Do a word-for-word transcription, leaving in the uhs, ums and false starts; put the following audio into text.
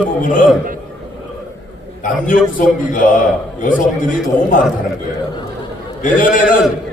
부분은 남녀 구성비가 여성들이 너무 많다는 거예요. 내년에는.